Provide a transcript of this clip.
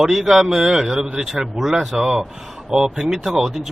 거리감을 여러분들이 잘 몰라서 100m가 어딘지.